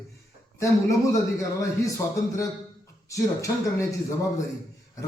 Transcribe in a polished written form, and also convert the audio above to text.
त्या मूलभूत अधिकाराला ही स्वातंत्र्याची रक्षण करण्याची जबाबदारी.